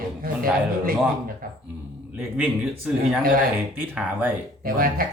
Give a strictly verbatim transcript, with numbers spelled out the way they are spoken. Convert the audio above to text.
มันหลายเลยเนาะ นะครับ อืมเลขวิ่งนี่ซื้ออิหยังก็ได้ติดหาไว้ แต่ว่าถ้า